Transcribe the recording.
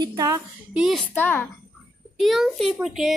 Tá e está. E eu não sei porquê.